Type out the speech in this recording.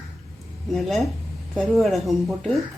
நல்லா கருவடகம் போட்டு.